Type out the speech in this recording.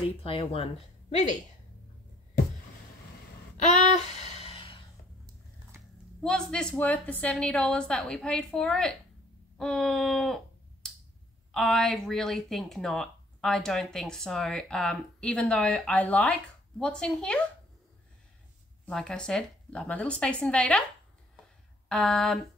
Ready Player One movie. Was this worth the $70 that we paid for it? I really think not. I don't think so. Even though I like what's in here, like I said, love my little Space Invader.